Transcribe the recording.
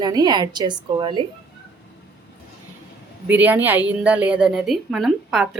Add చేసుకోవాలి. బిర్యానీ అయ్యిందా లేదనేది మనం పాత్ర.